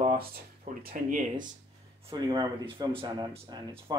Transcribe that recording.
Last probably 10 years fooling around with these Filmosound amps, and it's